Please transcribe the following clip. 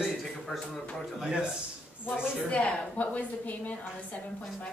You take a personal approach, I like that. Yes. What was the payment on the 7.5?